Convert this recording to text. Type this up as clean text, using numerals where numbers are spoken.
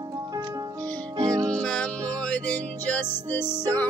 Am I more than just the sum?